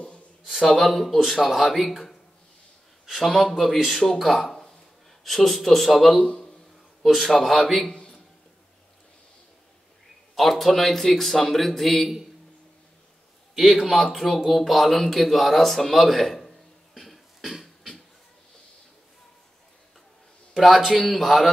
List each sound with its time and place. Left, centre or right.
0.5 s a man's voice: centre
3.2 s a man's voice: centre
7.9 s a sound: left
10.3 s a man's voice: centre
13.9 s a man's voice: centre
14.7 s a sound: centre
20.5 s a man's voice: centre